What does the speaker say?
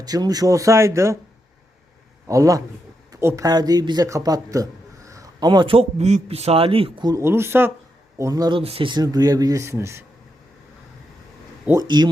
Açılmış olsaydı Allah o perdeyi bize kapattı. Ama çok büyük bir salih kul olursak onların sesini duyabilirsiniz. O iman.